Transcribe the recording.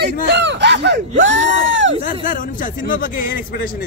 Sir, sir, ಒಂದ್ ನಿಮಿಷ. Cinema ಬಗ್ಗೆ ಏನ್ ಎಕ್ಸ್ಪೆಕ್ಟೇಷನ್?